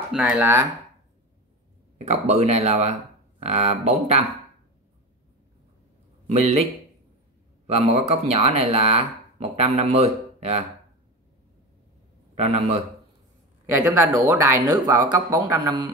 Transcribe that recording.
Này là cái cốc bự này là 400 ml và một cái cốc nhỏ này là 150. 150. Giờ chúng ta đổ đầy nước vào cốc 450.